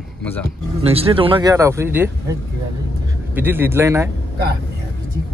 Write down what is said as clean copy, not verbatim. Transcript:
मोजां। नोंसिनि दंना गैया आदा अफ्रि बिदि? बिदि लिरलायनाय? गामिया बिदि।